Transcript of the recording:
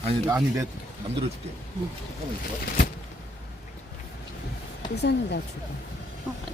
아니, 내 만들어줄게. 잠깐만 있어봐. 우산을 나 주고.